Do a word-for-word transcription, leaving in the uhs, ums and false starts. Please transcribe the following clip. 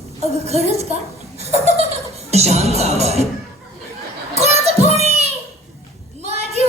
अगं खरंच का? शांताबाई. कोणाचा फोन आहे? माझी.